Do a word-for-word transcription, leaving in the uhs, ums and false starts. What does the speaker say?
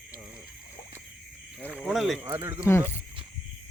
ഓണല്ലേ? ആരെങ്കിലും എടുക്കുന്നുണ്ടോ?